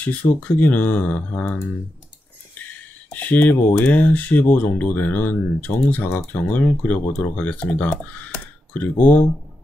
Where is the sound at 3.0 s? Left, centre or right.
Left.